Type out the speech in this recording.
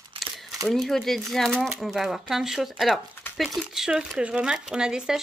Au niveau des diamants, on va avoir plein de choses. Alors, petite chose que je remarque, on a des sachets.